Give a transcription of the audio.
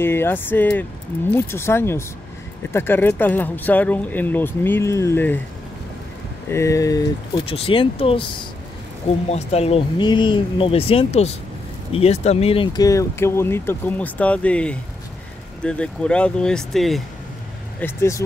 Hace muchos años. Estas carretas las usaron en los 1800 como hasta los 1900. Y esta, miren qué bonito cómo está de decorado este. Este es